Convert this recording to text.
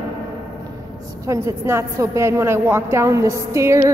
Sometimes it's not so bad when I walk down the stairs.